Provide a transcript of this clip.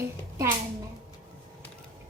Tama.